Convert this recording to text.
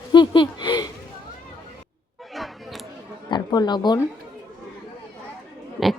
তারপর লবণ।